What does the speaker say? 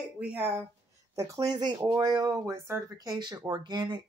We have the cleansing oil with certification organic.